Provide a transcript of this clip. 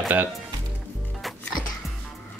That.